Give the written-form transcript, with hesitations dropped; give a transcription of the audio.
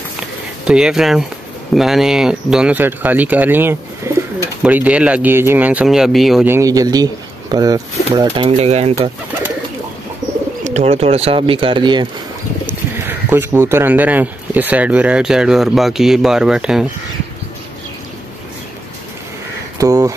तो ये फ्रेंड मैंने दोनों साइड खाली कर लिए हैं, बड़ी देर लग गई है जी। मैंने समझा अभी हो जाएंगी जल्दी, पर बड़ा टाइम लगा है इन पर। थोड़ा थोड़ा साफ भी कर दिए। कुछ कबूतर अंदर हैं इस साइड पे, राइट साइड पे, और बाकी ये बाहर बैठे हैं। तो।